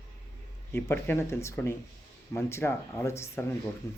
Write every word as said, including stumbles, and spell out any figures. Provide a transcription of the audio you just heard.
ఇప్పటికైనా తెలుసుకొని మంచిగా ఆలోచిస్తారని కోరుకుంటున్నాను.